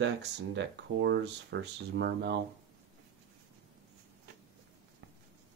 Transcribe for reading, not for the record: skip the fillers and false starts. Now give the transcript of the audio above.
Decks and deck cores versus Mermail.